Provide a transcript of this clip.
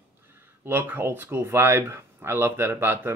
look, old school vibe. I love that about them.